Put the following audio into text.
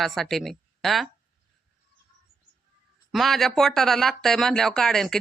साठी मी. हा, माझ्या पोटाला लागतंय म्हणल्यावर काढेन की.